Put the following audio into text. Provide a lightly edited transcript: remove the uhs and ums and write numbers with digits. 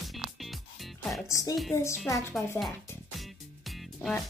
Alright, let's state this fact by fact. Alright.